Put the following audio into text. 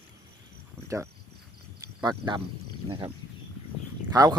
ผมจะ ปักดำนะครับ เท้า